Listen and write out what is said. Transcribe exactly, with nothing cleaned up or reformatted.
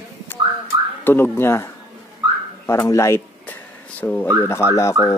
Tunog niya parang light. So ayun, akala ko.